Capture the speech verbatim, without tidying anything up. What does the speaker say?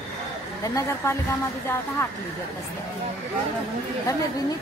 तर नगरपालिकाમાં बी जाव तर हाकली देत असतात. તમે બી.